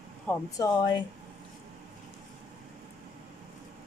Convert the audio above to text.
หอมซอย